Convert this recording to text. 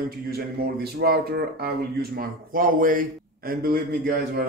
To use anymore this router. I will use my Huawei, and believe me guys, what